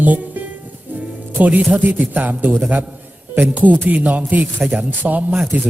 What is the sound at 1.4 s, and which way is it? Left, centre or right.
Speech, right.